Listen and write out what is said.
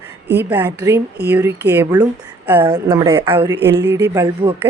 ഈ ബാറ്ററിയും ഈ ഒരു കേബിളും നമ്മുടെ ആ ഒരു LED ബൾബും ഒക്കെ.